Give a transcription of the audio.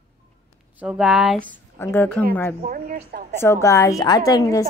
So guys, I'm gonna come right. So guys, I think this.